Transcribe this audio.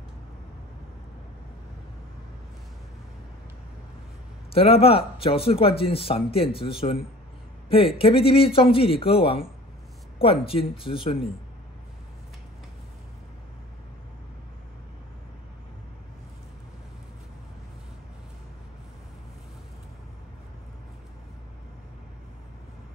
德拉帕9次冠军闪电子孙，配 KPTV 中距离歌王冠军子孙女。